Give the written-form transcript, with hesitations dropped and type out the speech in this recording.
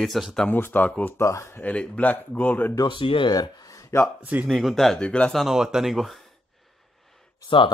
Itse asiassa tämä mustaa kultaa, eli Black Gold Dossier. Ja siis niin kuin täytyy kyllä sanoa, että niin kuin saatana.